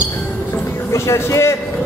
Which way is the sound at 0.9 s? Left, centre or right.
Left.